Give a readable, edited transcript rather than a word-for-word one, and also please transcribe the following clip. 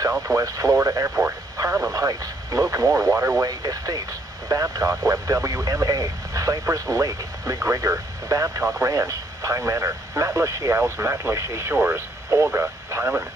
Southwest Florida Airport, Harlem Heights, Lochmore Waterway Estates, Babcock Webb WMA, Cypress Lake, McGregor, Babcock Ranch, Pine Manor, Matlacha Isles, Matlacha Shores, Olga, Pylon,